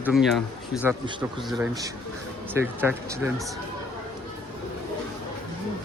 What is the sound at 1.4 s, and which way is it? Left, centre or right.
Speech, centre.